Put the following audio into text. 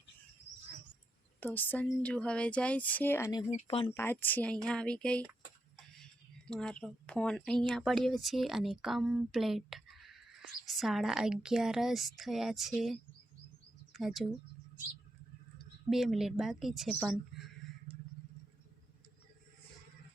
તો સંજુ હવે જાય છે અને હું પણ પાછી અહીંયા આવી ગઈ. મારો ફોન અહીંયા પડ્યો છે અને કમ્પ્લીટ 11:30 જ થયા છે. હજુ 2 મિનિટ બાકી છે પણ.